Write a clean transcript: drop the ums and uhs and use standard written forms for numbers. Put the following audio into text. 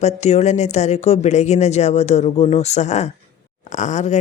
27ನೇ ತಾರೀಕು ಬೆಳಗಿನ ಜಾವದವರೆಗೂ ಸಹ 6.